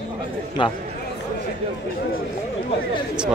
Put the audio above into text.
نعم.